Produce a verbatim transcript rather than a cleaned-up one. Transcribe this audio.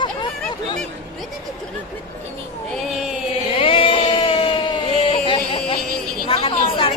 Ini. Makan besar.